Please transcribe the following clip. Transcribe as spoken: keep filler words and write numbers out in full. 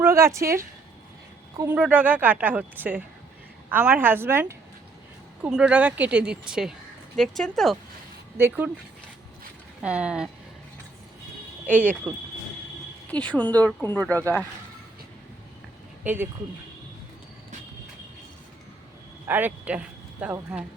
কুমড়ো গাছের কুমড়ো ডগা কাটা হচ্ছে। আমার হাজব্যান্ড কুমড়ো ডগা কেটে দিচ্ছে, দেখছেন তো? দেখুন, হ্যাঁ, এই দেখুন কি সুন্দর কুমড়ো ডগা। এই দেখুন আরেকটা, তাও হ্যাঁ।